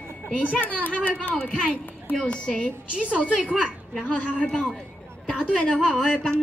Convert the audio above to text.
等一下呢，他会帮我看有谁举手最快，然后他会帮我答对的话，我会帮。